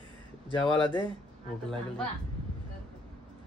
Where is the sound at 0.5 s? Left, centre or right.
Centre.